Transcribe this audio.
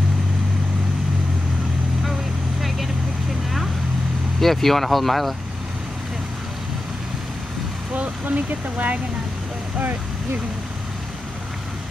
Should I get a picture now? Yeah, if you want to hold Mila. Okay. Well, let me get the wagon out of the way. Or you can.